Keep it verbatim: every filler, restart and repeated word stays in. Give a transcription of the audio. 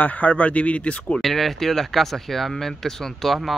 Harvard Divinity School. Miren el estilo de las casas, generalmente son todas más